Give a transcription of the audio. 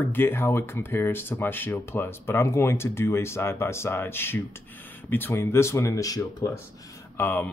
Forget how it compares to my Shield Plus, but I'm going to do a side-by-side shoot between this one and the Shield Plus.